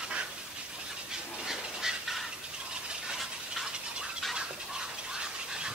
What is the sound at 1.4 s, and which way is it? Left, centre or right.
Duck, centre.